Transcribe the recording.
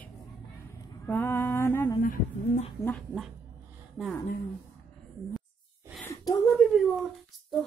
Na, na, na, na, na, na, na, na. Tohle by bylo.